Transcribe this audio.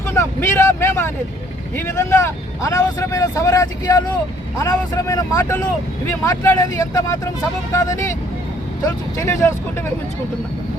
మీరా మేమా అనేది. ఈ విధంగా అనవసరమైన శవరాజకీయాలు, అనవసరమైన మాటలు ఇవి మాట్లాడేది ఎంత మాత్రం సబబు కాదని తెలియజేసుకుంటూ విరమించుకుంటున్నా.